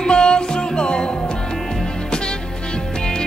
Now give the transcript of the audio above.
Most of all.